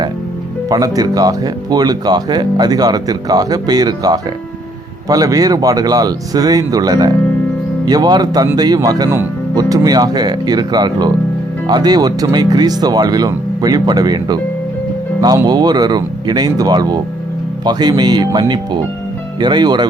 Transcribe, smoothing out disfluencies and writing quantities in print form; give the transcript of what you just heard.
பணத்திற்காக, புகழுக்காக, அதிகாரத்திற்காக, பெயருக்காக பல வேறுபாடுகளால் சிதைந்துள்ளன. எவ்வாறு தந்தையும் மகனும் ஒற்றுமையாக இருக்கிறார்களோ அதே ஒற்றுமை கிறிஸ்தவ வாழ்விலும் வெளிப்பட வேண்டும். நாம் ஒவ்வொருவரும் இணைந்து வாழ்வோம். பகைமையை மன்னிப்போம். இறை உறவு.